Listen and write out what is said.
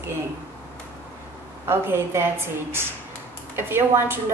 Skin. Okay, that's it. If you want to